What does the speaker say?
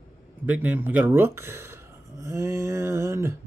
Big name. We got a Rook. And